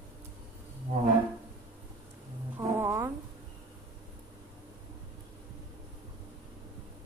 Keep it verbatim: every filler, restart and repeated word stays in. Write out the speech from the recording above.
Hold on.